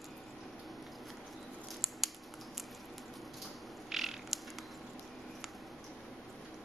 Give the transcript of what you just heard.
(no speech)